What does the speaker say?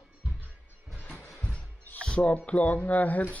Så klokken er halv.